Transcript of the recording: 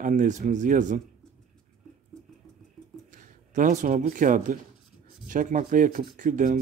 anne isminizi yazın. Daha sonra bu kağıdı çakmakla yakıp küllerini